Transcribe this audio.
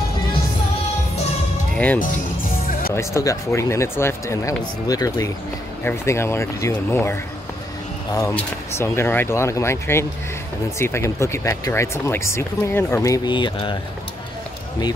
Empty. So I still got 40 minutes left, and that was literally everything I wanted to do and more. So I'm gonna ride Dahlonega Mine Train and then see if I can book it back to ride something like Superman, or maybe.